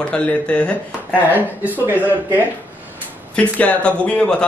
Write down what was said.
कर लेते हैं। एंड इसको कैसे करके फिक्स किया जाता है वो भी मैं बता।